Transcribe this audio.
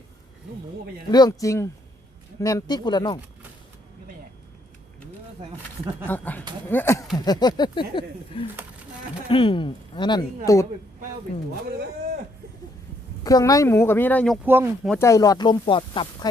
เรื่องจริง แน่นติ๊กพุ่นละน้อง อันนั้นตูด เครื่องในหมูก็มีได้ ยกพวง หัวใจ หลอดลม ปอด ตับ ไข